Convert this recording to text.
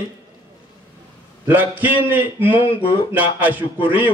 Lakini Mungu na ashukuriwe.